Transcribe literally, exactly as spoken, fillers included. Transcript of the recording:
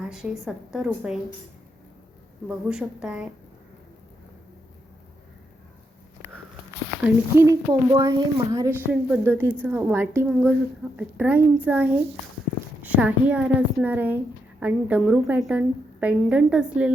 सहाशे सत्तर रुपये. बघू शकताय. आणखीन एक कॉम्बो आहे महाराष्ट्रीयन पद्धतीचं वाटी मंगळसूत्र, अठरा इंच आहे, शाही हार असणार आहे आणि डमरू पॅटर्न पेंडंट असलेलं.